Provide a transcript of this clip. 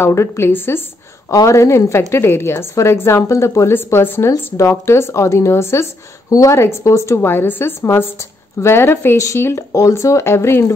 Crowded places or in infected areas. For example, the police personnel, doctors or the nurses who are exposed to viruses must wear a face shield. Also, every